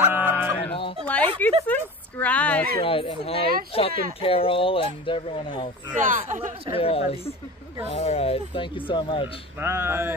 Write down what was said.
Like and subscribe. That's right. And hi, Chuck and Carol and everyone else. Yeah. Yes. All right. Thank you so much. Bye.